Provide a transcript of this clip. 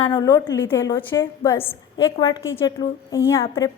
લોટ લીધેલો છે. બસ એક વાટકી જેટલું અહીંયા આપણે.